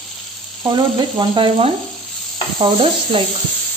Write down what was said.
Followed with one by one powders like